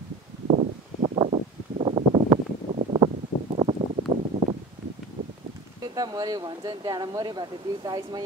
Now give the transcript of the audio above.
त मऱ्यो भन्छ नि, त्यहाँबाट मऱ्यो भएको थियो त्यो आइसमा।